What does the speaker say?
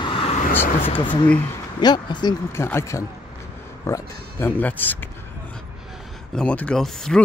It's difficult for me. Yeah, I think we can. I can. Right, then let's. I don't want to go through.